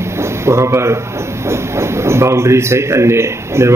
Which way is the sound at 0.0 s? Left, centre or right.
Right.